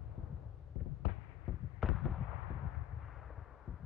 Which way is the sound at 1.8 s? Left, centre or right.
Centre.